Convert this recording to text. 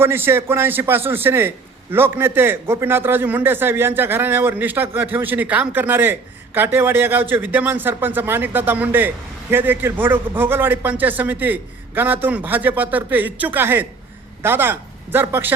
1979 पासून सिने लोकनेते गोपीनाथरावजी मुंडे साहेब यांच्या घराण्यावर निष्ठा ठेवून काम करणारे काटेवाडी या गावचे विद्यमान सरपंच माणिकदादा मुंडे हे देखील भोगलवाडी पंचायत समिती गणातून भाजपातर्फे इच्छुक आहेत. दादा, जर पक्ष